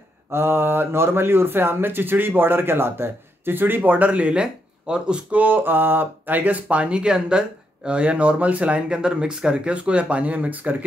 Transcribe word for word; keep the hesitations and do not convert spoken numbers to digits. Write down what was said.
Normally उर्फ़ आम में चिचड़ी powder कहलाता है। चिचड़ी पाउडर ले लें और उसको I guess पानी के अंदर या नॉर्मल सलाइन के अंदर मिक्स करके उसको, या पानी में मिक्स करके।